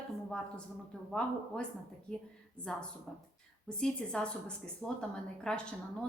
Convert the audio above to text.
Тому варто звернути увагу ось на такі засоби. Усі ці засоби з кислотами найкраще наносити.